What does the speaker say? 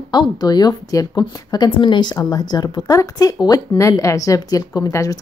او الضيوف ديالكم. فكنتمنى ان شاء الله تجربوا طريقتي وتنال الإعجاب ديالكم. إذا عجبتكم.